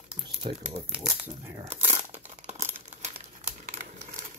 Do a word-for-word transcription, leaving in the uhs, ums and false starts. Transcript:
Let's take a look at what's in here.